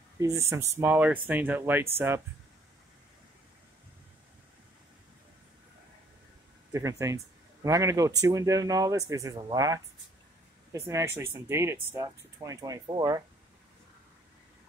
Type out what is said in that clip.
These are some smaller things that lights up. Different things. I'm not going to go too in depth in all this because there's a lot. This is actually some dated stuff to 2024.